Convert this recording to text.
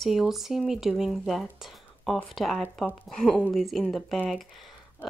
So you'll see me doing that after I pop all these in the bag.